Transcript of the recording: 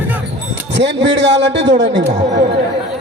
Same speed కావాలంటే చూడండి ఇంకా.